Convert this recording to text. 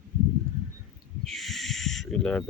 Şu ileride.